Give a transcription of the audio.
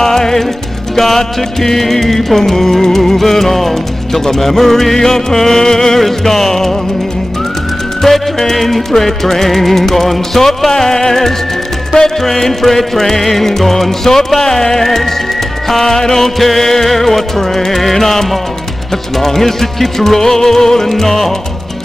Got to keep a moving on till the memory of her is gone. Freight train, freight train, going so fast. Freight train, freight train, going so fast. I don't care what train I'm on, as long as it keeps rolling on.